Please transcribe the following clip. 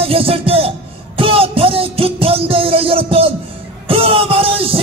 했을 때 그 탄핵 규탄대회를 열었던 그 많은.